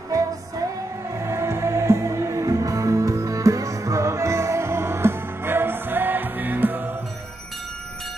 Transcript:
Eu sei, estou bem, eu sei que.